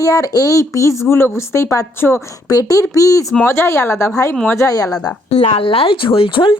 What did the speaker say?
আর এই পিসগুলো বুঝতেই পারছো, পেটির পিস মজাই আলাদা ভাই, মজাই আলাদা। লাল লাল ঝোল ঝোল।